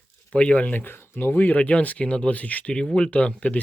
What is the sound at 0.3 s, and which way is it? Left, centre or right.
Speech, centre.